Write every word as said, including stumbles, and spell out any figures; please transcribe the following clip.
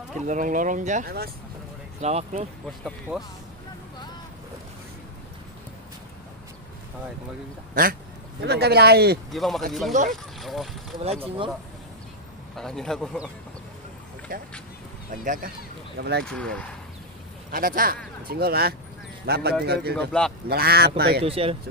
Lorong-lorong ja. Sarawak lo. Bos ke pos. Alright, tunggu kita. Hah? Memang kami lagi. Gibang makan gibang. Cinggol? Oo. Kami lagi cinggol. Tangannya aku. Oke. Lega kah? Kami lagi cinggol. Ada tak? Cinggol lah. Berapa tinggal tinggal blak. Berapa ya? Aku C L.